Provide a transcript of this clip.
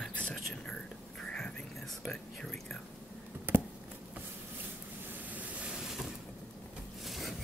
I'm such a nerd for having this, but here we go.